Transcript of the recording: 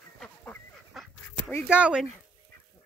Where you going?